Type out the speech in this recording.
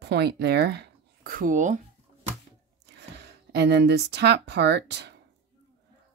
point there. Cool. And then this top part,